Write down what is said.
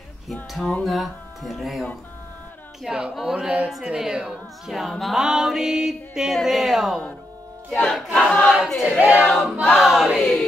He taonga te reo. Kia ora te reo. Kia Māori te reo. Kia kaha te reo Māori!